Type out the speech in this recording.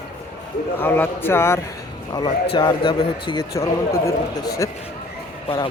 আওলাদ 4, আওলাদ 4 যাবে হচ্ছে গিয়ে চরমন্তজুর উদ্দেশ্যে। পাড়া।